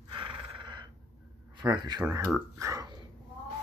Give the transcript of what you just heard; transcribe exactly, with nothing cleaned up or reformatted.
I feel like it's gonna hurt.